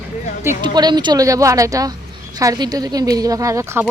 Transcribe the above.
তো একটু পরে আমি চলে যাবো, 2:30 3:30 দিকে আমি বেরিয়ে যাবো। এখন আর খাবো।